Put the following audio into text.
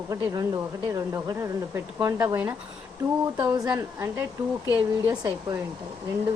1 2 1 2 1 2 పెట్టుకుంటా పోయినా 2000 అంటే 2K videos అయిపోయి ఉంటాయి.